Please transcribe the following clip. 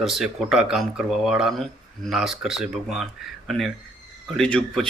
કરશે, ખોટા કામ કરવાવાળાનું નાશ કરશે ભગવાન. અને કળિયુગ પછી.